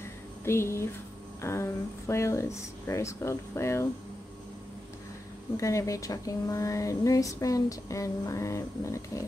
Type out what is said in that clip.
The foil is rose gold foil. I'm going to be chucking my no spend and my Manikay